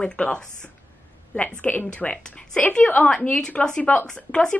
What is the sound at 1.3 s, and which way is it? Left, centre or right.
A woman's voice, left.